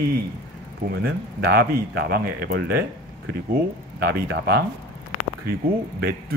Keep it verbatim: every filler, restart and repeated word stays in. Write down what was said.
보면은 나비 나방의 애벌레, 그리고 나비 나방, 그리고 메뚜기.